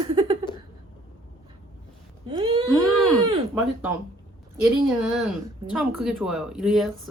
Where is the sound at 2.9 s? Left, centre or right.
Centre.